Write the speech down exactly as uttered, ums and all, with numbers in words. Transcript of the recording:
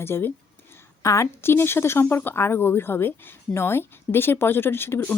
যাবে। আট, চীনের সাথে সম্পর্ক আরও গভীর হবে। নয়, দেশের পর্যটন শিল্পের।